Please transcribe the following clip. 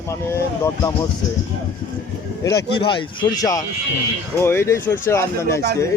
মানে দরদাম হচ্ছে। এটা কি ভাই সরিষা? ও, এইটাই সরিষার আমদানি আজকে।